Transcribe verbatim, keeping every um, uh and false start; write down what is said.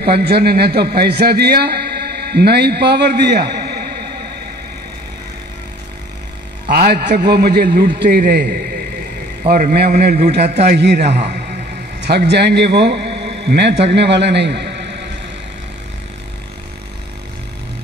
पंचों ने न तो पैसा दिया न ही पावर दिया। आज तक वो मुझे लूटते ही रहे और मैं उन्हें लूटाता ही रहा। थक जाएंगे वो, मैं थकने वाला नहीं।